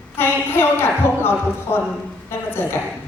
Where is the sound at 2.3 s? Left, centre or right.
Left.